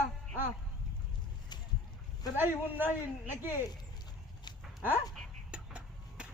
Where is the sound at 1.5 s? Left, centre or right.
Left.